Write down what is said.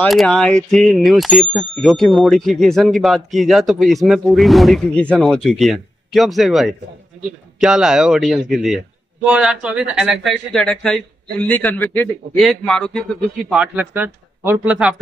आज यहाँ आई थी न्यू स्विफ्ट, जो कि मॉडिफिकेशन की बात की जाए तो इसमें पूरी मॉडिफिकेशन हो चुकी है। क्यों अभिषेक भाई, क्या लाया ऑडियंस के लिए? 2024 LXI to ZXI fully converted, एक मारुति सुजुकी पार्ट लगकर और प्लस।